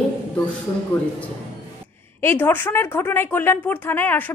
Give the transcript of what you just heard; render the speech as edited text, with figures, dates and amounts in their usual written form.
ধর্ষণ করেছে। এই ধর্ষণের ঘটনায় কল্যাণপুর থানায়।